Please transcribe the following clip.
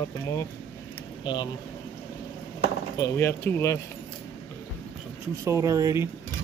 Them off. But we have two left. So two sold already.